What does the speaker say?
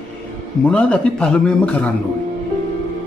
මොනවද අපි පළමුවෙන්ම කරන්න ඕනේ?